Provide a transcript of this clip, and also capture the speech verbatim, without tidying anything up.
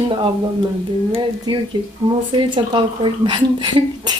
Şimdi ablamlardayım ve diyor ki masaya çatal koy. Ben de.